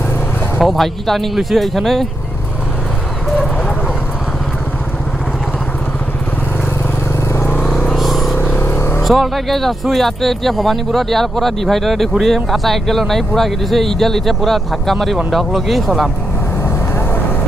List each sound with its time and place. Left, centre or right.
0.6 s speech: centre
7.9 s vehicle: centre
8.4 s vehicle: left
9.0 s speech: centre